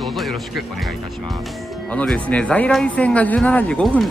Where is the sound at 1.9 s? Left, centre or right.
Centre.